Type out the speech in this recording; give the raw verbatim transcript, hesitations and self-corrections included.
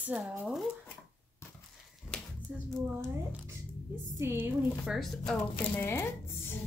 So this is what you see when you first open it.